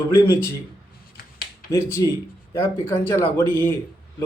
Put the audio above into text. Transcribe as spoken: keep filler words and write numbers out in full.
ढोबळी मिरची मिरची या पिकांच्या लागवडी ही.